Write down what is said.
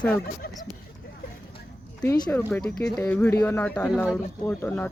300 रुपये तिकीट आहे. Video not allowed, photo not.